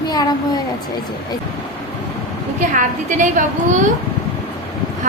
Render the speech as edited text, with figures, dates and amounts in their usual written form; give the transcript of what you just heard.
আরম্ভ হয়ে গেছে। এই যে, ওকে হাত দিতে নেই বাবু।